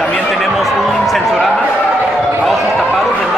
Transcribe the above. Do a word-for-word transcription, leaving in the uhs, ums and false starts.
También tenemos un sensorama a ojos tapados.